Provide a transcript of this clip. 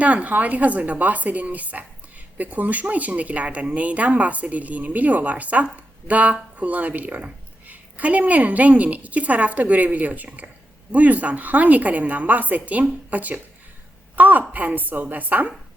Hali hazırda bahsedilmişse ve konuşma içindekilerden neyden bahsedildiğini biliyorlarsa the kullanabiliyorum. Kalemlerin rengini iki tarafta görebiliyor çünkü. Bu yüzden hangi kalemden bahsettiğim açık. A pencil desem.